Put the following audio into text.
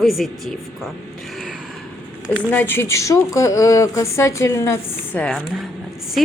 Визитівка. Значить, що касательно цен. Ці